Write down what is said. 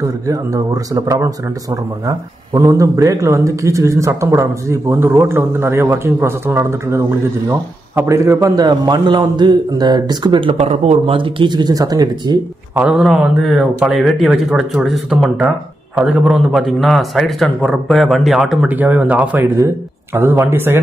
இருக்குது. அந்த ஒரு சில ப்ராப்ளம்ஸ் ரெண்டு சொல்கிற பாருங்க. ஒன்று வந்து பிரேக்கில் வந்து கீச்சு கீச்சுன்னு சத்தம் போட ஆரம்பிச்சிச்சு. இப்போ வந்து ரோட்டில் வந்து நிறைய ஒர்க்கிங் ப்ராசஸ்லாம் நடந்துட்டு இருக்கிறது உங்களுக்கே தெரியும். அப்படி இருக்கிறப்ப அந்த மண்ணெலாம் வந்து அந்த டிஸ்க் பிரேக்கில் படுறப்போ ஒரு மாதிரி கீச்சு கீச்சுன்னு சத்தம் கேட்டுச்சு. அதை வந்து நான் வந்து பழைய வேட்டியை வச்சு தொடச்சி தொடச்சி சுத்தம் பண்ணிட்டேன். அதுக்கப்புறம் வந்து பார்த்தீங்கன்னா சைடு ஸ்டாண்ட் போடுறப்ப வண்டி ஆட்டோமேட்டிக்காகவே வந்து ஆஃப் ஆகிடுது. அதாவது வண்டி செகண்ட்